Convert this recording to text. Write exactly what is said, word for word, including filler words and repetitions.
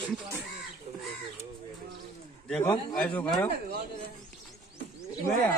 देखो ऐसो करो।